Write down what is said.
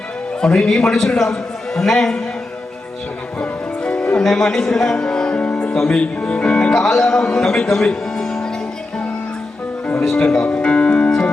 அவனை நீ மன்னிச்சிருடா. அண்ணே. சரிப்பா. அண்ணே, மன்னிச்சிருண்ணே. தம்பி. கால தம்பி, தம்பி, மன்னிச்சிட்டேன்டா.